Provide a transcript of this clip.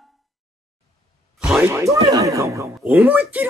入っとるやないか、お前。思いっきり。